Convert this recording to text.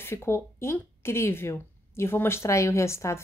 Ficou incrível. E eu vou mostrar aí o resultado.